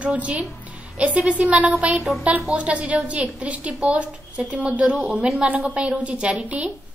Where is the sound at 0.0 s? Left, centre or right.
Right.